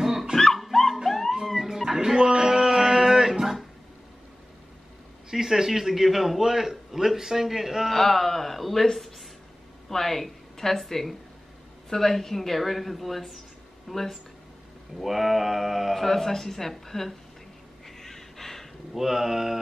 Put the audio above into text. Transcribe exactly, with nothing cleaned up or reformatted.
What? She said she used to give him what? Lip singing? Uh, uh lisps, like testing, so that he can get rid of his lisp. Lisp. Wow. So that's why she said pussy. Wow.